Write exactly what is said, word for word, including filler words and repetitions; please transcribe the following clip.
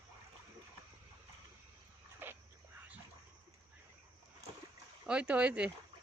ওই তো হয়েছে।